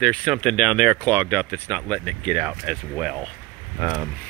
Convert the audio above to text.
There's something down there clogged up that's not letting it get out as well.